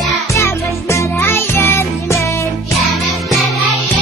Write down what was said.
يا مجمل أيام زمان. يا مجمل.